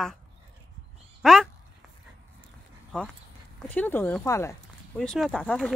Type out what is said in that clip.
啊？好，他听得懂人话了。我一说要打他，他就。